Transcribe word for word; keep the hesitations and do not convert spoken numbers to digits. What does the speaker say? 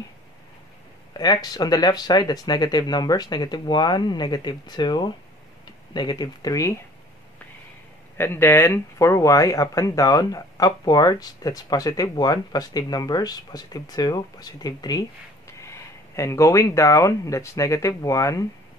X on the left side, that's negative numbers, negative one, negative two, negative three. And then for Y, up and down, upwards, that's positive one, positive numbers, positive two, positive three. And going down, that's negative one,